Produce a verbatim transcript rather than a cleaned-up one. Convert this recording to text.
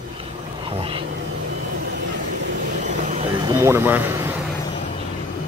Hey, good morning, man.